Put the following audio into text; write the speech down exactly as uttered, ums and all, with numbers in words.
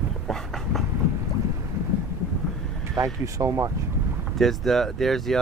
Thank you so much. There's the there's the.